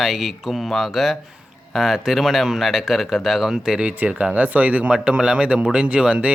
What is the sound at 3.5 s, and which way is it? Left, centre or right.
Speech, centre.